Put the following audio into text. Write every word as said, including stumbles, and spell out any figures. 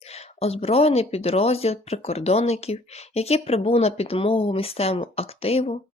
Озброєний підрозділ прикордонників, який прибув на підмогу місцевому активу.